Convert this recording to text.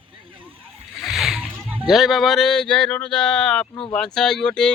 જય બાબા રે, જય રણુજા. આપનું વાંસા યુવટી.